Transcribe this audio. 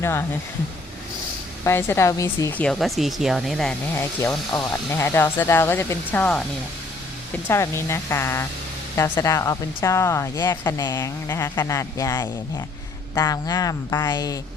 น้อง ใบสะเดามีสีเขียวก็สีเขียวนี่แหละนะคะเขียวอ่อนๆนะคะดอกสะเดาก็จะเป็นช่อนี่แหละ เป็นช่อแบบนี้นะคะ ดอกสะเดาออกเป็นช่อแยกแขนงนะคะ ขนาดใหญ่เนี่ยตามง่ามใบ